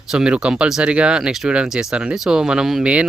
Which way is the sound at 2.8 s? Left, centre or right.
Right.